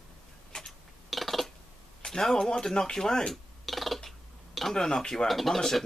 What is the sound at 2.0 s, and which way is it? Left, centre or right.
Speech, centre.